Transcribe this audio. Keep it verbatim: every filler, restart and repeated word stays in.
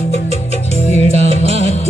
छेड़ा।